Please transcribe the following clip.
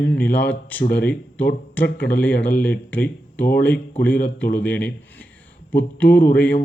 நிலாச் சுடரை தோற்றக் கடலை அடல் ஏற்றை தோளைக் குளிரத் தொழுதேனே. புத்தூர் உறையும்.